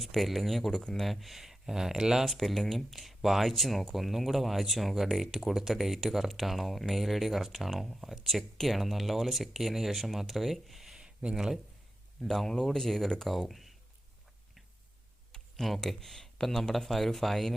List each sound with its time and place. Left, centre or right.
0.0 s speech: centre
0.7 s speech: centre
1.0 s speech: centre
2.2 s speech: centre
10.9 s a sound: right
11.3 s speech: centre
12.2 s speech: centre
15.6 s speech: centre